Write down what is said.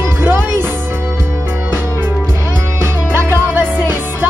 Kreuz. Na klávesi.